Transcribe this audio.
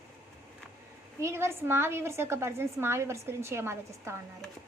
Universe, మా viewers యొక్క persons మా వ్యూవర్స్ గురించి ఏం ఆలోచిస్తూ ఉన్నారు?